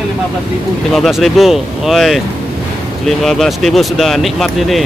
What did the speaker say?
15.000. 15.000. Oi. 15.000 sudah nikmat ini.